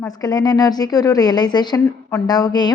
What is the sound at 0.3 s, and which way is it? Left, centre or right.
A woman's voice, centre.